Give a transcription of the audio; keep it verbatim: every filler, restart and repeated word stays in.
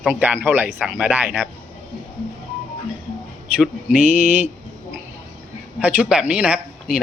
ต้องการเท่าไหร่สั่งมาได้นะครับ ชุดนี้ ถ้าชุดแบบนี้นะครับนี่